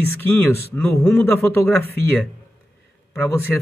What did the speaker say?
Risquinhos no rumo da fotografia, para você